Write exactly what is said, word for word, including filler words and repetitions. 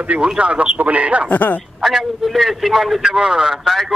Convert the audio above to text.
हुन्छ जसको पनि होइन। अनि अब उसले श्रीमानले चाहिँ अब चाहेको।